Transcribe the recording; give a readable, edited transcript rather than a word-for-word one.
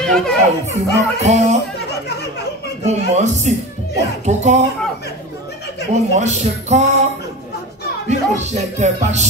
Mo pa òfin mọ́ kọ́, mo mọ̀ ọ́ sì púpọ̀ tó kọ́, mo mọ̀ ọ́ ṣe kọ́, bí kò ṣe tẹ́ bá ṣe.